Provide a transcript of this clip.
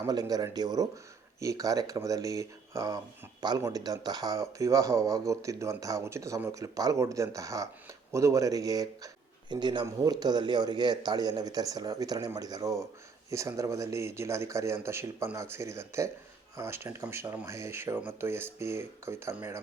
ರಾಮಲಿಂಗಾರೆಡ್ಡಿಯವರು ಈ ಕಾರ್ಯಕ್ರಮದಲ್ಲಿ ಪಾಲ್ಗೊಂಡಿದ್ದಂತಹ, ವಿವಾಹವಾಗುತ್ತಿದ್ದಂತಹ ಉಚಿತ ಸಾಮೂಹಿಕದಲ್ಲಿ ಪಾಲ್ಗೊಂಡಿದ್ದಂತಹ ವಧುವರರಿಗೆ ಇಂದಿನ ಮುಹೂರ್ತದಲ್ಲಿ ಅವರಿಗೆ ತಾಳಿಯನ್ನು ವಿತರಣೆ ಮಾಡಿದರು. ಈ ಸಂದರ್ಭದಲ್ಲಿ ಜಿಲ್ಲಾಧಿಕಾರಿ ಅಂತ ಶಿಲ್ಪಾ ನಾಗ್ ಸೇರಿದಂತೆ ಅಸಿಸ್ಟೆಂಟ್ ಕಮಿಷನರ್ ಮಹೇಶ್ ಮತ್ತು SP Kavita madam.